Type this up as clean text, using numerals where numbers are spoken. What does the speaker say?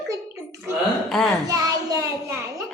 ஆ.